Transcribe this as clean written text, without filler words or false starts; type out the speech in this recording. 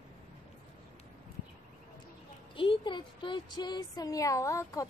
И третото е, че съм яла.